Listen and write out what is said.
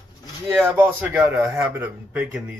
Yeah, I've also got a habit of baking these.